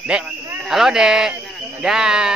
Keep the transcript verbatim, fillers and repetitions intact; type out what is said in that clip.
Dek, halo Dek. Dah.